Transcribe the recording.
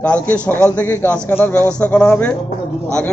কালকে সকাল থেকে গাছ কাটার ব্যবস্থা করা হবে।